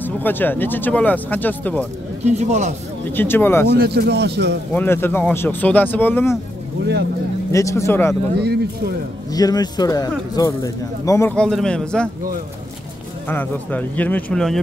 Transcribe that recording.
Bu qancha? Nechinchi bolasi? Qancha suti bor? Ikkinchi bolasi. Ikkinchi bolasi. 10 litrdan oshiq. 10 litrdan oshiq. Savdosi bo'ldimi? Bo'lyapti. Nechi pul so'radi bozor? 23 so'rayapti. 23 so'rayapti. Zo'r lekin. Nomer qoldirmaymiz, a? Yo'q, yo'q. Ana do'stlar, 23 millionga.